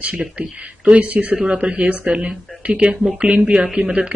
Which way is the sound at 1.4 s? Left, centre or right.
Right.